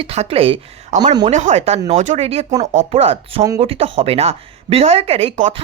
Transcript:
থাকলে আমার মনে হয় তার নজর এড়িয়ে কোনো অপরাধ সংগঠিত হবে না। বিধায়কের এই কথা।